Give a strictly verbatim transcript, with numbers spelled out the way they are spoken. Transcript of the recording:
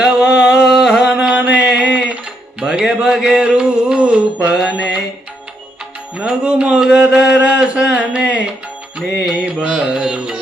ವಾಹನನೇ, ಬಗೆ ಬಗೆ ರೂಪನೆ, ನಗುಮೊಗದ ರಸನೆ, ನೀ ಬರು.